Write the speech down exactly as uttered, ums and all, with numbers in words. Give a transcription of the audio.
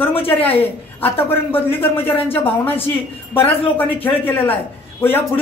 कर्मचारी आहे. आतापर्यंत बदली कर्मचाऱ्यांच्या भावनांशी बऱ्याच लोकांनी खेळ केलेला आहे व यापुढे.